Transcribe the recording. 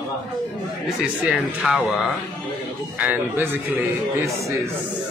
This is CN Tower, and basically this is